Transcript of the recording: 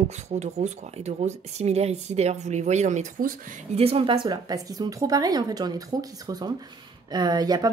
Beaucoup trop de roses quoi, et de roses similaires ici. D'ailleurs vous les voyez dans mes trousses, ils descendent pas ceux-là parce qu'ils sont trop pareils en fait, j'en ai trop qui se ressemblent. Il n'y a pas